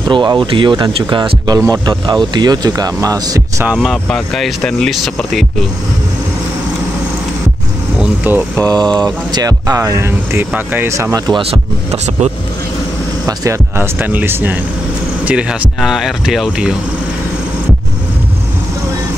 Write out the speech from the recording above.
Pro Audio dan juga Senggol Modot Audio juga masih sama pakai stainless seperti itu. Untuk box CLA yang dipakai sama dua sound tersebut pasti ada stainlessnya. Ciri khasnya RD Audio.